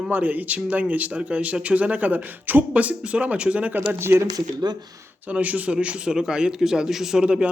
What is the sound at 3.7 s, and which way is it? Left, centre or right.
Speech, right.